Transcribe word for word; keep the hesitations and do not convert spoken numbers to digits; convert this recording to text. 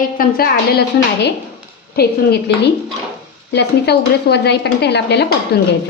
एक चमचा आलं लसूण आहे ठेचून घेतलेली. लसणीचा उग्र सुवास जाईपर्यंत ह्याला आपल्याला परतून घ्यायचं.